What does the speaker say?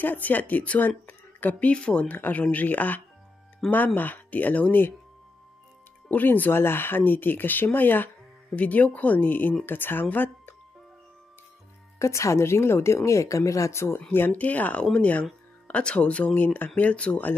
Chiah chiah tih chuan ka pi phone a rawn ri a, Mama tih a lo ni. U Rinzuala a ni tih ka hre mai a, video call niin ka chhang vat. Ka chhan ring lo deuh nge camera chu hniam te ah a awm aniang, a chhoh zawngin a hmel chu a lo.